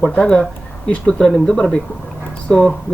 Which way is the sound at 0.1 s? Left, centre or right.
Centre.